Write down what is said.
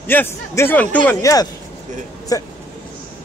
Yes, this one, 2-1, yes.